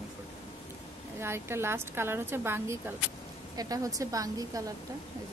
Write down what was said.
আরেকটা last colour হচ্ছে বাঙ্গি কালার, এটা হচ্ছে বাঙ্গি কালারটা।